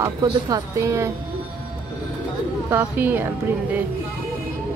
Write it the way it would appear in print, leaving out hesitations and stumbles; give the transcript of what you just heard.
आपको दिखाते हैं, काफ़ी हैं परिंदे।